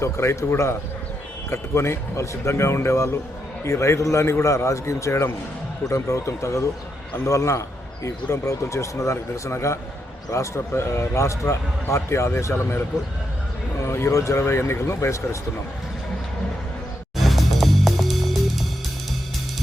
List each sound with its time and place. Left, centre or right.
0.0 s speech: left
12.5 s speech: left
17.2 s music: centre